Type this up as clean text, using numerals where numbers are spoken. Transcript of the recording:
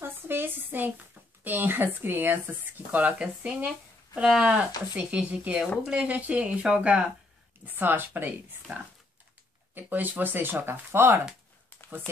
Às vezes, né, tem as crianças que colocam assim, né? Pra, assim, fingir que é ugly, a gente joga sorte pra eles, tá? Depois de você jogar fora, você